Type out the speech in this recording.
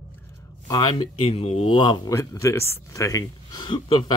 I'm in love with this thing. The